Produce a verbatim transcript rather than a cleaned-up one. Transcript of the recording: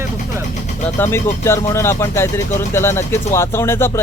प्राथमिक उपचार म्हणून आपण काहीतरी करून त्याला नक्कीच वाचवण्याचा प्रयत्न.